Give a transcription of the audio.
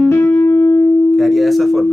Quedaría de esa forma.